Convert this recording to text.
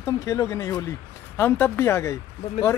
तुम खेलोगे नहीं होली, हम तब भी आ गए। और।